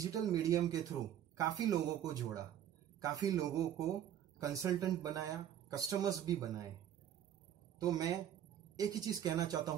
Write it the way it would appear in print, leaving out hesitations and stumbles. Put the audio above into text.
Digital medium के through काफ़ी लोगों को जोड़ा, काफ़ी लोगों को कंसल्टेंट बनाया, कस्टमर्स भी बनाए। तो मैं एक ही चीज़ कहना चाहता हूँ।